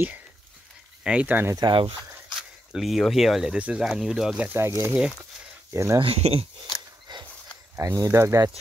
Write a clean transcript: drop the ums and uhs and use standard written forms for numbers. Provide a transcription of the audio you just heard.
Right, and it have Leo here. This is a new dog that I get here, you know. A new dog that.